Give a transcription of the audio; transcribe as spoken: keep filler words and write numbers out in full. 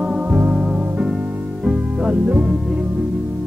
Ka lung.